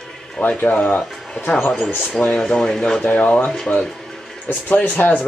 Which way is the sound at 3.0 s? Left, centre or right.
Left.